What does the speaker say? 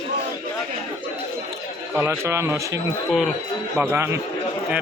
কলাছড়া নরসিংপুর বাগানের।